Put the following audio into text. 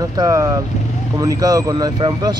No está comunicado con Alfran Pro.